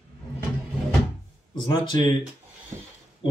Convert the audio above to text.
Znači, u